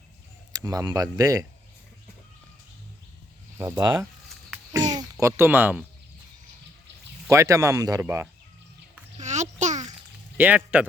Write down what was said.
মাম বাঁধবে বাবা? কত মাম? কয়টা মাম ধরবা? একটা। একটা।